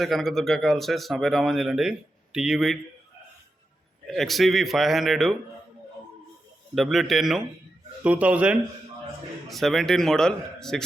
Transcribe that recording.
Kanakadurga car sales. నా పేరు రామాంజలి అండి. TUV XUV 500 W10, 2017 model, 6.